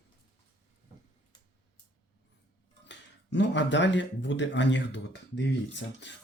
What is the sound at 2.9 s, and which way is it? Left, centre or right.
Speech, left.